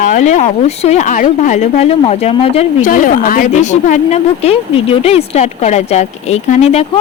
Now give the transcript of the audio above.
তাহলে অবশ্যই আরো ভালো ভালো মজার মজার ভিডিও তোমাদের আর বেশি ভাবনা বকে ভিডিওটা স্টার্ট করা যাক। এখানে দেখো।